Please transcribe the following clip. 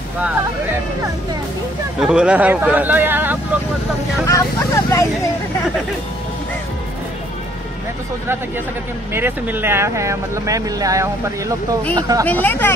बोला तो मतलब यार आप लोग मतलब क्या आपको सरप्राइज दे रहे हैं। मैं तो सोच रहा था कि ऐसा करके मेरे से मिलने आया है, मतलब मैं मिलने आया हूँ, पर ये लोग तो नहीं, मिलने तो।